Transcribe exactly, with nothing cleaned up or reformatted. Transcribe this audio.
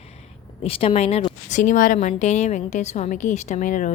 ఇష్టమైన రోజు. శనివారం అంటేనే వెంకటేశ్వర స్వామికి ఇష్టమైన రోజు.